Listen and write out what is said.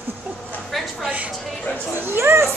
French fried potatoes. Yes!